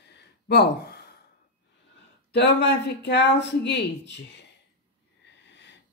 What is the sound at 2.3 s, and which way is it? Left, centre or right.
Speech, left.